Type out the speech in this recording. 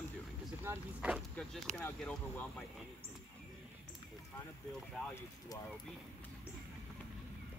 Doing. Because if not, he's just gonna get overwhelmed by anything. We're trying to build value to our obedience.